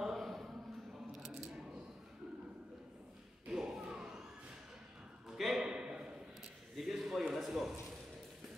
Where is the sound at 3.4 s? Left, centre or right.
Centre.